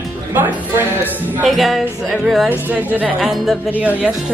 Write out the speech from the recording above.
My friend. Hey guys, I realized I didn't end the video yesterday.